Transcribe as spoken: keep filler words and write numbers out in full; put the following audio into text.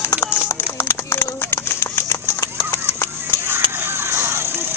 Thank you.